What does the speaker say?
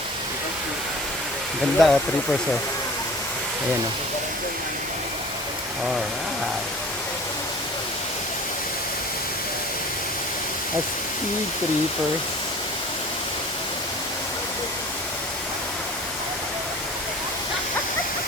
Ganda oh, trippers oh. Ayan oh. Alright. Astig trippers.